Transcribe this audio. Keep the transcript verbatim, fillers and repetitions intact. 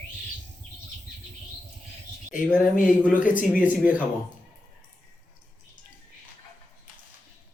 এইবারে আমি এইগুলোকে চিবিয়ে চিবিয়ে খাবো।